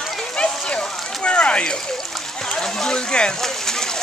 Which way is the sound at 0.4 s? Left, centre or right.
Left.